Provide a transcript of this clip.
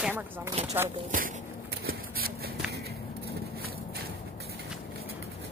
Camera, because I'm going to try to go.